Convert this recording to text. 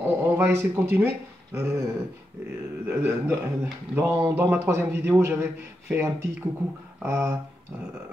On va essayer de continuer. Dans ma troisième vidéo, j'avais fait un petit coucou à